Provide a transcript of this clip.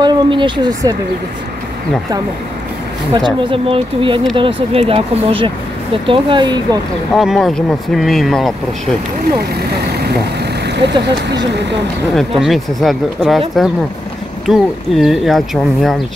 Moramo mi nešto za sebe vidjeti. Da. Tamo. Pa ćemo zamoliti u jednu da nas odvede ako može do toga i gotovo. A možemo si mi malo prošetati. Možemo, da. Da. Eto, sad stižemo do doma. Eto, mi se sad rastajemo tu i ja ću vam javiti.